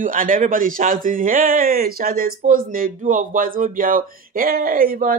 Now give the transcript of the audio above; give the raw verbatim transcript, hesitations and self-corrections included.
And everybody shouting, hey, she has exposed Nedu of Wazobia. Hey, Yvonne.